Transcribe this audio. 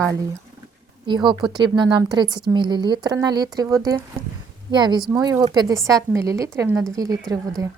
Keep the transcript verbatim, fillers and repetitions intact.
Калію. Його потрібно нам тридцять мілілітрів на літр води. Я візьму його п'ятдесят мілілітрів на два літри води.